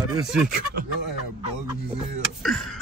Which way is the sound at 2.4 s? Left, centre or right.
Centre.